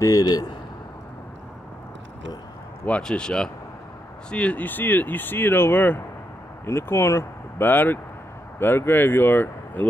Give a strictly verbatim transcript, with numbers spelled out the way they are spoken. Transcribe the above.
Did it. But watch this, y'all. See it? You see it? You see it over in the corner by the by the graveyard. And look.